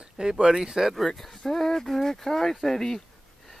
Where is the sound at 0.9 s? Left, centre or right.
Centre.